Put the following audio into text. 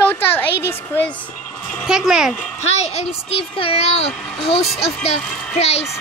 Total 80s Quiz. Pac-Man. Hi, I'm Steve Carell, host of the Prize.